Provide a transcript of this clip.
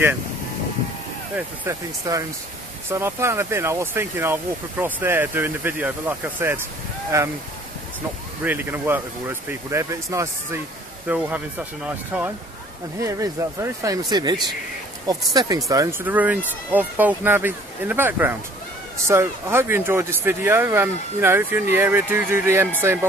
Again, there's the stepping stones. So my plan had been, I was thinking I'll walk across there doing the video, but like I said, it's not really going to work with all those people there, but it's nice to see they're all having such a nice time. And here is that very famous image of the stepping stones with the ruins of Bolton Abbey in the background. So I hope you enjoyed this video. You know, if you're in the area, do the Embassy in Bolton.